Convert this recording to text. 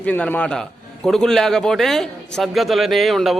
చెప్పిందనమాట. కొడుకులు లేకపోతే సద్గతులనే ఉండవు.